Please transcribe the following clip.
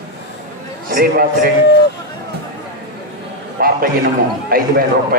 శ్రీనివాస్ రెడ్డి పాత ఇనుము 5,000 రూపాయలు.